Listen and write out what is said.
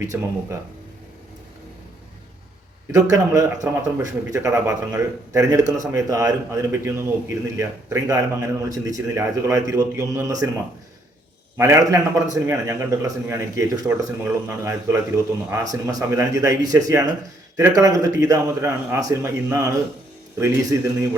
മമ്മൂക്ക. ഇതൊക്കെ നമ്മൾ അത്രമാത്രം വിഷമിപ്പിച്ച കഥാപാത്രങ്ങൾ തിരഞ്ഞെടുക്കുന്ന സമയത്ത് ആരും അതിനെപ്പറ്റിയൊന്നും നോക്കിയിരുന്നില്ല. ഇത്രയും കാലം അങ്ങനെ നമ്മൾ ചിന്തിച്ചിരുന്നില്ല. 1921 എന്ന സിനിമ മലയാളത്തിൽ എണ്ണം പറഞ്ഞ സിനിമയാണ്. ഞാൻ കണ്ടിട്ടുള്ള സിനിമയാണ്. എനിക്ക് ഏറ്റവും ഇഷ്ടപ്പെട്ട സിനിമകളിലൊന്നാണ് 1921. ആ സിനിമ സംവിധാനം ചെയ്ത IV ശശിയാണ്. തിരക്കഥാകൃത്ത് ടി ദാമോദരനാണ്. ആ സിനിമ ഇന്നാണ് റിലീസ് ചെയ്തിരുന്നെങ്കിൽ.